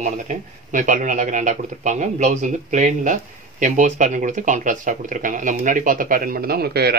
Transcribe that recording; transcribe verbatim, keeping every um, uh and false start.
மறந்துட்டேன். இந்த மாதிரி பல்லு நல்லா கிராண்டாக கொடுத்துருப்பாங்க. ப்ளவுஸ் வந்து பிளெயினில் எம்போஸ் பேட்டர்ன் கொடுத்து கான்ட்ராஸ்ட்டாக கொடுத்துருக்காங்க. அந்த முன்னாடி பார்த்த பேட்டர்ன் மட்டும் தான் உங்களுக்கு.